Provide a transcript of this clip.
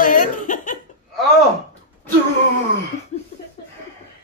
Oh!